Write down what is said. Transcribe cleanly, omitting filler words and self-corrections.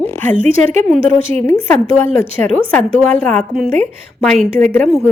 హల్దీ జరిగే ముందు రోజు ఈవినింగ్ సంతు వాళ్ళు వచ్చారు. సంతు వాళ్ళు రాకముందే మా ఇంటి దగ్గర